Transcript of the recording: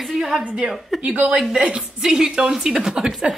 This is what you have to do. You go like this so you don't see the bugs.